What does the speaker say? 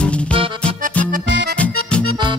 (no speech)